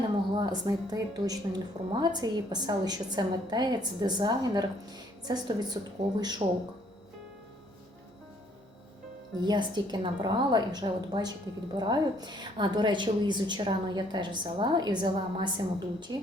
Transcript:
Не могла знайти точної інформації, писали, що це митець, дизайнер, це 100% шовк. Я стільки набрала і вже, от бачите, відбираю. А, до речі, Луїзу Черано я теж взяла і взяла Massimo Dutti.